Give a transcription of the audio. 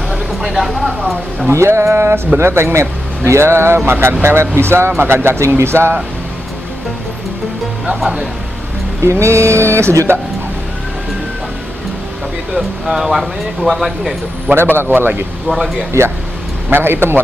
Lebih ke predator atau dia sebenarnya tankmate. Dia makan pelet bisa, makan cacing bisa. Berapa harganya? Ini sejuta. Tapi itu warnanya keluar lagi nggak itu? Warnanya bakal keluar lagi. Keluar lagi ya? Iya. Merah hitam.